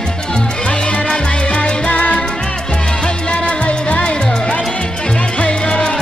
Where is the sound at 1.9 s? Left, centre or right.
Left.